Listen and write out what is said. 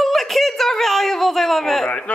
Kids are valuables. I love it. No,